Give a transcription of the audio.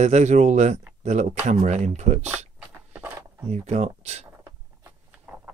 Those are all the little camera inputs. You've got